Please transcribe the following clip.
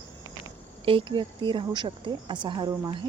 एक व्यक्ती राहू शकते असा हा रूम आहे.